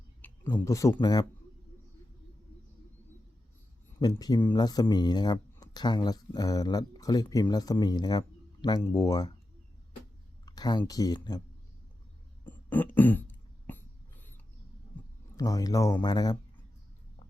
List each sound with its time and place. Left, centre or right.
0.2 s speech: centre
4.0 s speech: centre
10.4 s speech: centre
12.5 s throat clearing: centre
15.4 s speech: centre